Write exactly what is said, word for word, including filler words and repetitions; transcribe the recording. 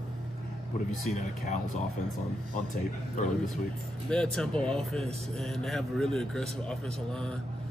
What have you seen out of Cal's offense on, on tape early this week? They're a tempo offense, and they have a really aggressive offensive line.